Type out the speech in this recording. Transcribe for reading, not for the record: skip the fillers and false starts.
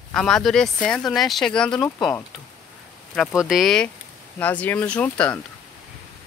Amadurecendo, né? Chegando no ponto, para poder nós irmos juntando.